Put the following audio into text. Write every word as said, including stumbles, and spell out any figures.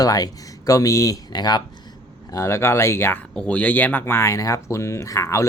ไหร่ก็มีนะครับ แล้วก็อะไรอีกอะโอ้โหเยอะแยะมากมายนะครับ คุณหาเอาเลย